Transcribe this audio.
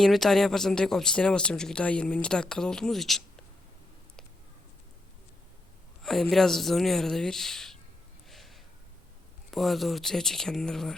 20 tane yaparsam direkt obsidyene basacağım çünkü daha 20. dakikada olduğumuz için. Ay, biraz donuyor arada bir. Bu arada ortaya çekenler var.